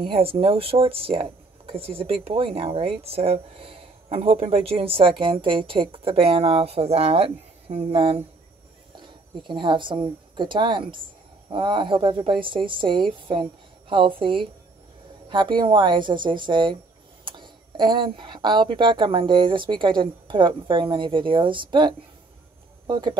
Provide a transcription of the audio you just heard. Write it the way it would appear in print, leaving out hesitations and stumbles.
He has no shorts yet because he's a big boy now, right? So I'm hoping by June 2nd they take the ban off of that, and then we can have some good times. Well, I hope everybody stays safe and healthy, happy and wise, as they say. And I'll be back on Monday. This week I didn't put up very many videos, but we'll get back.